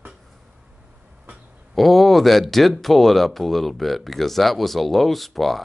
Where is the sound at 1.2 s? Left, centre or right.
Right.